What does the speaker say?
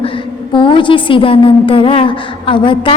ಪೂಜಿಸಿದ ನಂತರ ಅವತಾರ.